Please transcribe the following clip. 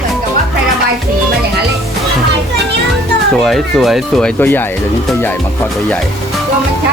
เหมือนกับว่าใครระบายสีมาอย่างนั้นเลย สวยสวยสวยตัวใหญ่ตัวนี้ตัวใหญ่มังกรตัวใหญ่ ตัวมันชัด